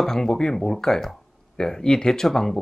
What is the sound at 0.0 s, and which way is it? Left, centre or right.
Speech, centre.